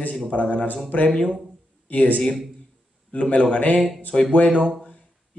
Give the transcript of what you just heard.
Sino para ganarse un premio y decir: me lo gané, soy bueno.